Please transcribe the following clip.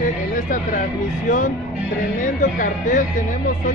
En esta transmisión, tremendo cartel tenemos hoy.